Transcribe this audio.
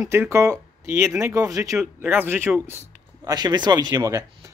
Tylko jednego w życiu, raz w życiu, a się wysłowić nie mogę.